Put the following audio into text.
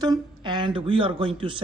And we are going to